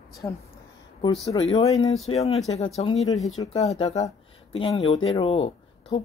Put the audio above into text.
참 볼수록 요 아이는 수영을 제가 정리를 해줄까 하다가 그냥 요대로.